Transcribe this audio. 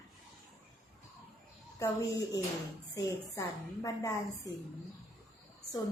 กวีเอก เสกสรร บันดาลศิลป์ สุน